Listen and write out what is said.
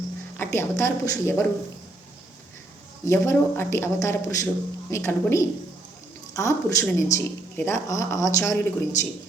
అట్టి అవతార పురుషుడు ఎవరు? ఎవరో అట్టి అవతార పురుషుడిని కనుగొని ఆ పురుషుని నుంచి లేదా ఆ ఆచార్యుడి గురించి.